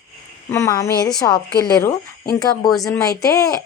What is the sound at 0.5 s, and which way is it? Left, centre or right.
A woman's voice, centre.